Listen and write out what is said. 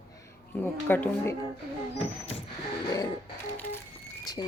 ఇంకొకటి ఉంది. లేదు.